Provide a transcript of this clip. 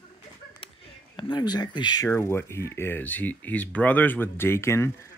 I'm not exactly sure what he is. He's brothers with Daken.